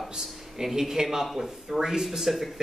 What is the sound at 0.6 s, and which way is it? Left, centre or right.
Speech, centre.